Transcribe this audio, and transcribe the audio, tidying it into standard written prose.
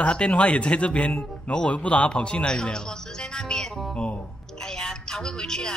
他电话也在这边，然后我又不懂他跑去哪里了。锁匙在那边。哦。哎呀，他会回去的。